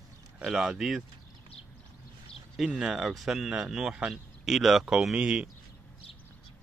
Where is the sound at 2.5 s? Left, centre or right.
Centre.